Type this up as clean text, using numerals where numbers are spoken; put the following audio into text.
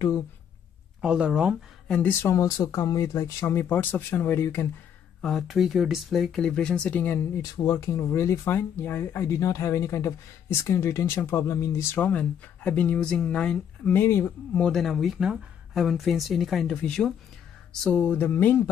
To all the ROM, and this ROM also come with like Xiaomi parts option where you can tweak your display calibration setting, and it's working really fine. Yeah, I did not have any kind of screen retention problem in this ROM, and have been using 9, maybe more than a week now. I haven't faced any kind of issue. So the main